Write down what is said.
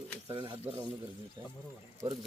सगळ्यांना हातभार लावणं गरजेचं आहे. परत.